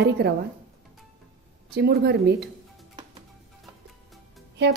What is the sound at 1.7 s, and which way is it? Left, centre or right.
Speech, right.